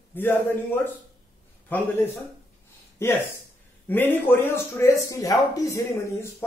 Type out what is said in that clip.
These are the new words from the lesson. Yes, many Koreans today still have tea ceremonies.